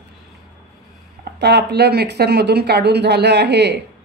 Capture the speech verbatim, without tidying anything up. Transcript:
आता आपलं मिक्सरमधून काढून झालं आहे.